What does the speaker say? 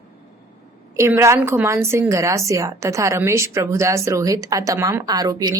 ઇમરાન ખુમાનસિંહ ગરાસિયા તથા રમેશ પ્રભુદાસ રોહિત, આ તમામ આરોપીઓની.